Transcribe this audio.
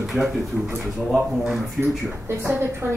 Objected to, but there's a lot more in the future. They've said they're 20.